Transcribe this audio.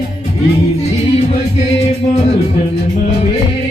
ಈ ಜೀವಕ್ಕೆ ಮರು ಜನ್ಮವೇ.